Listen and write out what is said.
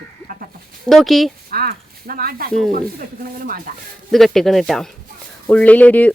ഇതോക്കി, ഇത് കെട്ടിക്കണ് കേട്ടോ. ഉള്ളിലൊരു.